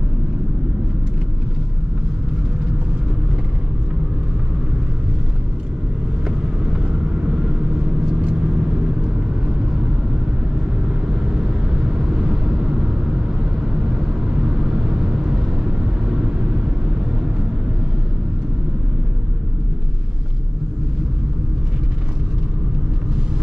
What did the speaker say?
(no speech)